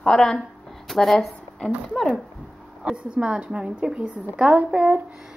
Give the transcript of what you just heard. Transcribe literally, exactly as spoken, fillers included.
Hold on. Lettuce and tomato. This is my lunch. I'm having three pieces of garlic bread.